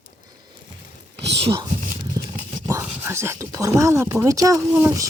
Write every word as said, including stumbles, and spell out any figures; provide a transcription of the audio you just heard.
Все. О, газету порвала, повитягувала все.